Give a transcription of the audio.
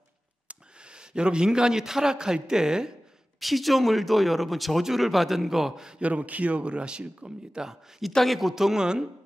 여러분, 인간이 타락할 때 피조물도 여러분 저주를 받은 거 여러분 기억을 하실 겁니다. 이 땅의 고통은